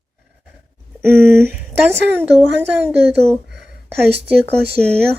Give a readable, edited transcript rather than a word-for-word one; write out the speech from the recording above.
딴 사람도 한 사람들도 다 있을 것이에요.